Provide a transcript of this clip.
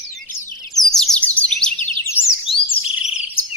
(no speech)